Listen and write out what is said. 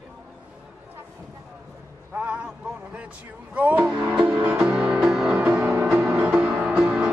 I'm gonna let you go.